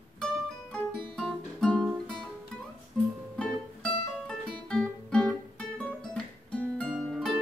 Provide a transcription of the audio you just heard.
(no speech)